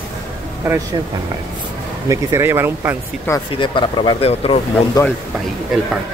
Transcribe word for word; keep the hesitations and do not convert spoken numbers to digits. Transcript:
Para llevar. Me quisiera llevar un pancito así de para probar de otro mundo el país, el pan.